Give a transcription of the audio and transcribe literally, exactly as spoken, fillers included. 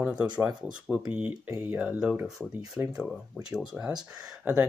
One of those rifles will be a uh, loader for the flamethrower, which he also has, and then